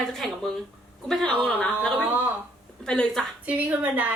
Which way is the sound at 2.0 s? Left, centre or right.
Right.